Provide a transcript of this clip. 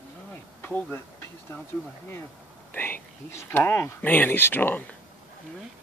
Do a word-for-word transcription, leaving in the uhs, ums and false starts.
Oh, he pulled that piece down through my hand. Dang. He's strong. Man, he's strong. Mm-hmm.